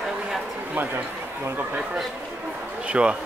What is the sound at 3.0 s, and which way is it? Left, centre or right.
Speech, centre.